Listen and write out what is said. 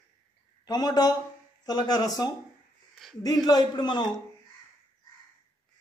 టమాటా తలకా రసం. దీంట్లో ఇప్పుడు మనం